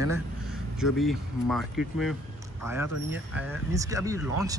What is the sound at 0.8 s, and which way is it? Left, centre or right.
Speech, centre.